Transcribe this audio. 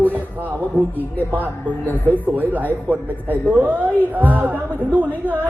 ได้ข่าวว่าผู้หญิงในบ้านมึงเนี่ยสวยๆหลายคนไม่ใช่หรือ เฮ้ยข่าวดังไปถึงนู่นเลยไง